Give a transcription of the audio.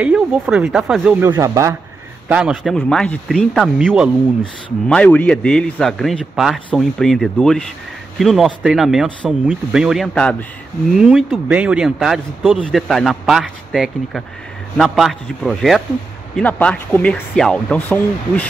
Aí eu vou aproveitar e fazer o meu jabá, tá? Nós temos mais de 30 mil alunos, maioria deles, a grande parte, são empreendedores que no nosso treinamento são muito bem orientados em todos os detalhes, na parte técnica, na parte de projeto e na parte comercial. Então são os